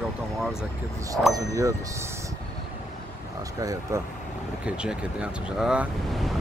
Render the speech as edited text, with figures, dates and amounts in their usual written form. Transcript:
Automóveis aqui dos Estados Unidos. As carretas, ó, um brinquedinho aqui dentro já.